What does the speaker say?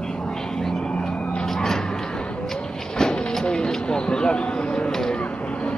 Soy el lastimar.